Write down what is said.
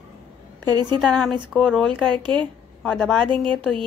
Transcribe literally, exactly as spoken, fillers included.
फिर इसी तरह हम इसको रोल करके और दबा देंगे तो ये।